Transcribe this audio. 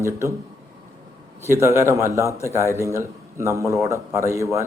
ിട്ടും ഹിതകരമല്ലാത്ത കാര്യങ്ങൾ നമ്മളോട് പറയുവാൻ.